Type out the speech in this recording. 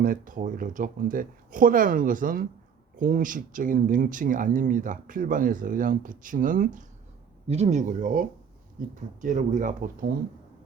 이러죠. 근데 호라는 것은 공식적인 명칭이 아닙니다. 필방에서 그냥 붙이는 이름이고요. 이 두께를 우리가 보통